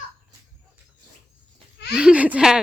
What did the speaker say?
จ้า